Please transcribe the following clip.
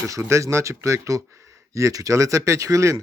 Що десь начебто як то є чуть. Але це 5 хвилин.